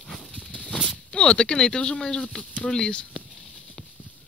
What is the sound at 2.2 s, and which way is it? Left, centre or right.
Speech, left.